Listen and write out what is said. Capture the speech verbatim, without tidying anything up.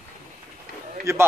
You